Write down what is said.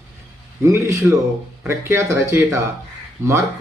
ఇంగ్లీషులో ప్రఖ్యాత రచయిత మార్క్.